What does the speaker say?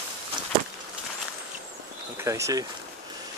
Okay, so.